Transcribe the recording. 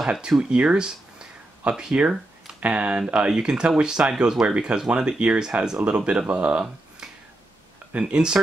Have two ears up here, and you can tell which side goes where because one of the ears has a little bit of an insert.